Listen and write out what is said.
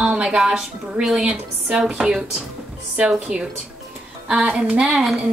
Oh my gosh, brilliant, so cute, so cute. And then in